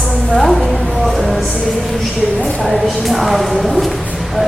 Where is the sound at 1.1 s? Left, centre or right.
Centre.